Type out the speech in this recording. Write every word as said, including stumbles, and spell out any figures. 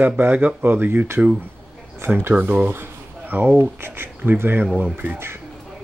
That bag up? Oh, the U two thing turned off. Oh, leave the hand alone, Peach.